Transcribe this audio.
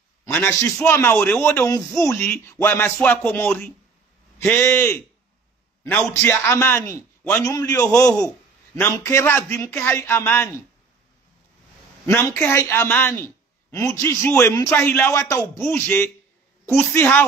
Mwana shisiwa wa Maore wo nde umvuli wa masiwa ya Komori. He, na utriya amani, wanyu mlio hoho, na mke radhi, mke hayi amani. Na mke hayi amani. Mudjidjuwe, mtru ahilawa hata ubuje, kusi haho.